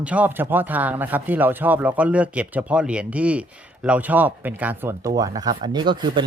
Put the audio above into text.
ชอบเฉพาะทางนะครับที่เราชอบเราก็เลือกเก็บเฉพาะเหรียญที่เราชอบเป็นการส่วนตัวนะครับ อันนี้ก็คือเป็น